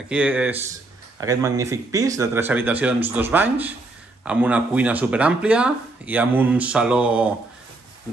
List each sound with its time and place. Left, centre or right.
0.1 s speech: centre